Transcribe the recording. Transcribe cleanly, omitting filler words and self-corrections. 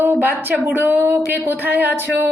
বাচ্চা বুড়ো, কে কোথায় আছো?